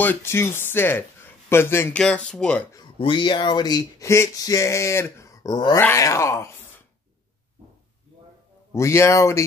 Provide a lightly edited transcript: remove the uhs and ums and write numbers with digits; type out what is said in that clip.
What you said. But then guess what? Reality hits your head right off. Reality.